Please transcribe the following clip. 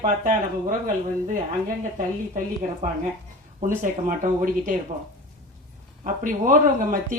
பார்த்தா நம்ம உறவுகள் வந்து அங்கங்கே தள்ளி தள்ளி கிடப்பாங்க, ஒன்று சேர்க்க மாட்டோம், ஓடிக்கிட்டே இருப்போம். அப்படி ஓடுறவங்க மத்தியில்.